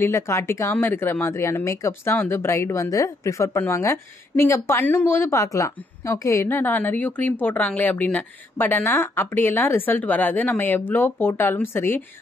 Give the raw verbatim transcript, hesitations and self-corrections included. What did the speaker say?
வெளியில் காட்டிக்காமல் இருக்கிற மாதிரியான மேக்கப்ஸ் தான் வந்து பிரைடு வந்து ப்ரிஃபர் பண்ணுவாங்க. நீங்கள் பண்ணும்போது பார்க்கலாம், ஓகே என்னடா நிறைய க்ரீம் போடுறாங்களே அப்படின்னு. பட் ஆனால் அப்படியெல்லாம் ரிசல்ட் வராது. நம்ம எவ்வளோ போட்டாலும் சரி.